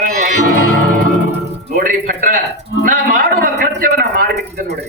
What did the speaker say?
ನೋಡ್ರಿ ಭಟ್ರ, ನಾ ಮಾಡುವ ಕೃತ್ಯವನ್ನ ಮಾಡಿಬಿಟ್ಟಿದ್ದೆ ನೋಡ್ರಿ.